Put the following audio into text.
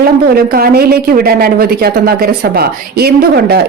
പോലും കാനയിലേക്ക് വിടാൻ അനുവദിക്കാത്ത നഗരസഭ എന്തുകൊണ്ട്